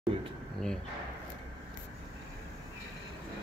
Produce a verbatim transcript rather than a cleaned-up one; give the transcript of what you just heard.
Нет.